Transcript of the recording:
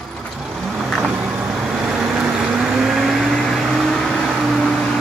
(no speech)